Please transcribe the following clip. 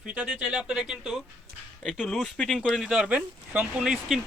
ফিতা দিয়ে চাইলে আপনারা কিন্তু একটু লুজ ফিটিং করে নিতে পারবেন। সম্পূর্ণ স্কিন।